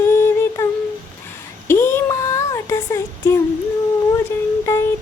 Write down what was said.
జీవితం. ఈ మాట సత్యం, నువ్వు జంటైతే.